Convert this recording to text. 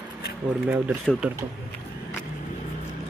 और मैं उधर से उतरता हूँ।